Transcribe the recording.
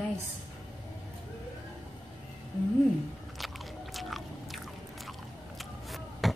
Guys.